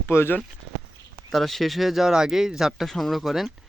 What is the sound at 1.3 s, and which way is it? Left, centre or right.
A man's voice, centre.